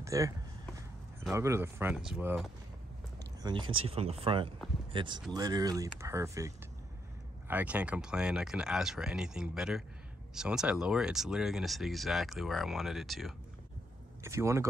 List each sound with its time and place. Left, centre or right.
0.0 s speech: centre
3.4 s speech: centre